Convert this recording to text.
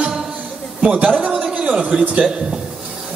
もう誰でもできるような振り付け。